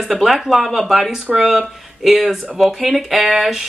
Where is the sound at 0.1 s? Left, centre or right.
Centre.